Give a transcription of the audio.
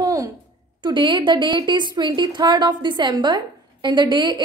Home. Today the date is 23rd of December and the day